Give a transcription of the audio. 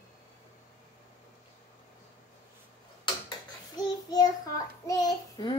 Do you feel hotness?